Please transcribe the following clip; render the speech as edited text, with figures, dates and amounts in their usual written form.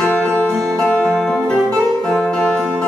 (no speech)